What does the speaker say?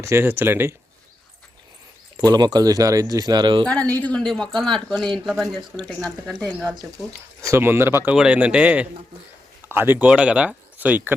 చేసేచ్చలేండి. పూల మొక్కలు చూసినారు, ఇది చూసినారు. ఇక్కడ నీట్గా ఉండి మొక్కలు నాటుకొని ఇంట్లో పని చేసుకున్నట్టు ఇంక అంతకంటే ఏం కావాలి చెప్పు. సో ముందర పక్క కూడా ఏంటంటే అది గోడ కదా, సో ఇక్కడ.